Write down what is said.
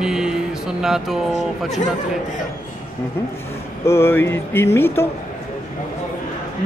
Sono nato facendo atletica. Il mito?